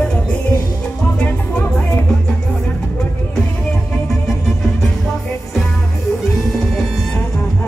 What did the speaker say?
พี่บ่แม่นผัวไผ เพราะเจ้านั้นคนนี้ บ่แม่นสามีแห่งชา